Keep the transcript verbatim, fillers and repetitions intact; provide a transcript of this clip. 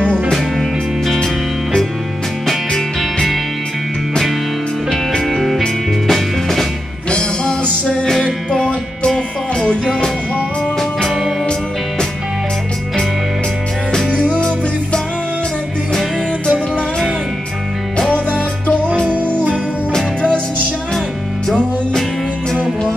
Grandma said, boy, go follow your heart, and you'll be fine at the end of the line. All that gold doesn't shine, don't you and your